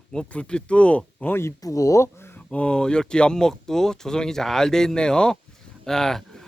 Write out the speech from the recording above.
뭐 불빛도 이쁘고 이렇게 연목도 조성이 잘 돼 있네요. 아.